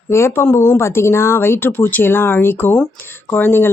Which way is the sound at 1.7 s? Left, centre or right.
Left.